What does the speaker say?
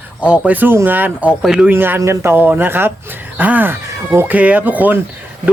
ออกไปสู้งานออกไปลุยงานกันต่อนะครับ โอเคครับทุกคน